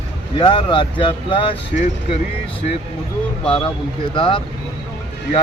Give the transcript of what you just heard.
या राज्यातला शेतकरी, शेतमजूर, बारा बुलतेदार.